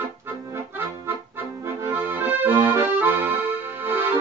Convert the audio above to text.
(no speech)